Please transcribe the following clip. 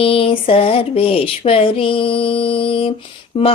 Sarveshwari.